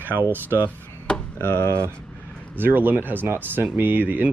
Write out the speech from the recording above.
Cowl stuff. ZeroLimit has not sent me the